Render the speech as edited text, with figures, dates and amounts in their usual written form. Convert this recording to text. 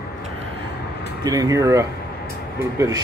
Get in here a little bit of